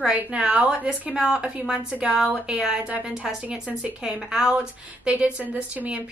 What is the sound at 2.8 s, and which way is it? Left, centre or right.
Speech, right.